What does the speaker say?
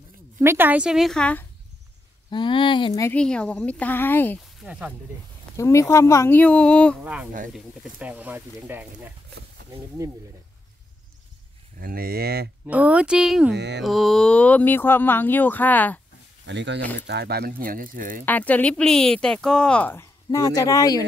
ไม่ตายใช่ไหมคะ เห็นไหมพี่เหี่ยวบอกไม่ตาย เนี่ยสั่นดูดิ ยังมีความหวังอยู่ ข้างล่างเนี่ยดูดิมันจะเป็นแตกออกมาสีแดงๆเห็นไหมยังนิ่มๆอยู่เลยเนี่ย อันนี้ โอ้จริง โอ้มีความหวังอยู่ค่ะ อันนี้ก็ยังไม่ตายใบมันเหี่ยวเฉย ๆอาจจะริบหรี่แต่ก็น่าจะได้อยู่